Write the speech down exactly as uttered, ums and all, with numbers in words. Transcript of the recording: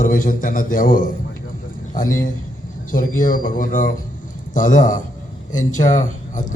परमेश्वर त्यांना द्यावं आणि स्वर्गीय भगवानराव दादा यांच्या.